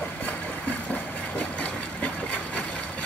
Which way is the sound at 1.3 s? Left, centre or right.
Left.